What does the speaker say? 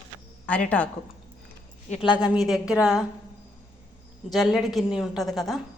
అరిటాకు. ఇట్లాగా మీ దగ్గర జల్లెడ గిన్నె ఉంటుంది కదా.